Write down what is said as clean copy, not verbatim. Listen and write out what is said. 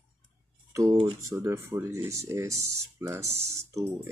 2. So therefore this is S plus 2.